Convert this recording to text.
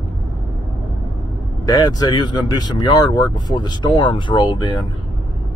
Dad said he was going to do some yard work before the storms rolled in.